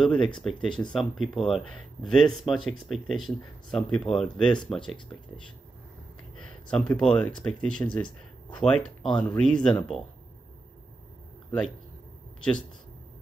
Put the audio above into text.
Bit expectation. Some people are this much expectation, some people are this much expectation. Some people expectations is quite unreasonable, like just.